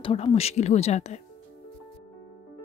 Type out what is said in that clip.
थोड़ा मुश्किल हो जाता है।